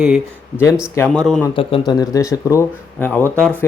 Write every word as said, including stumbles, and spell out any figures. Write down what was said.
James Cameron ಅಂತಕ್ಕಂಥ ನಿರ್ದೇಶಕರು avatar.